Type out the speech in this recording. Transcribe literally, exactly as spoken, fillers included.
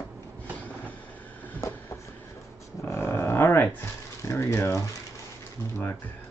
Uh, all right, here we go. Good luck.